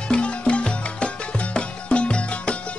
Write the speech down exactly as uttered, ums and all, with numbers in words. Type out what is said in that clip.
(no speech)